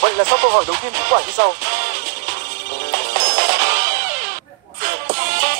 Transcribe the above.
Vậy là sau câu hỏi đầu tiên kết quả như sau.